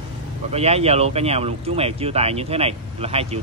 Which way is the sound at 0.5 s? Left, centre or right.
Centre.